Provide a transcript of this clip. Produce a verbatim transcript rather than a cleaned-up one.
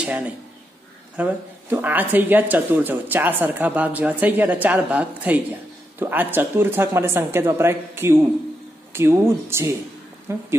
છે નહીં, બરાબર? તો આ થઈ ગયા ચતુર્થક. ચાર સરખા ભાગ જેવા થઈ ગયા એટલે ચાર ભાગ થઈ ગયા. તો આ ચતુર્થક માટે સંકેત વપરાય ક્યુ, ક્યુ જે. ક્યુ.